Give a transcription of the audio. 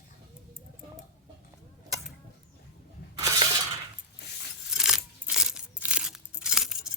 (no speech)